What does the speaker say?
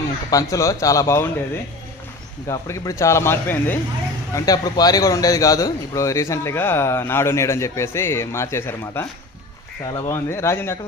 పంచలో చాలా బాగుండేది. ఇంకా అప్పటికిప్పుడు చాలా మారిపోయింది. అంటే అప్పుడు పారీ కూడా ఉండేది కాదు, ఇప్పుడు రీసెంట్లీగా నాడు నేడు అని చెప్పేసి మార్చేశారన్నమాట. చాలా బాగుంది. రాజు ఎక్కడ?